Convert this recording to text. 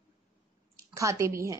खाते भी हैं।